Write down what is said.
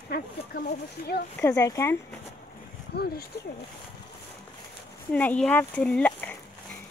Have to come over here? Because I can. Oh, there's three. Now you have to look.